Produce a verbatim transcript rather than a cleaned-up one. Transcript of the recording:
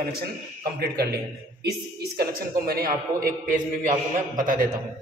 Connection complete कर लिया है। इस इस कनेक्शन को मैंने आपको एक पेज में भी आपको मैं बता देता हूँ।